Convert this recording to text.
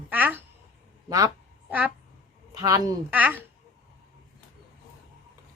อะ นับ อับ พัน อะ